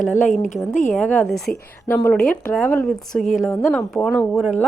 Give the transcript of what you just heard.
இல்லை, இன்றைக்கி வந்து ஏகாதசி. நம்மளுடைய ட்ராவல் வித் சுகியில் வந்து நான் போன ஊரெல்லாம்.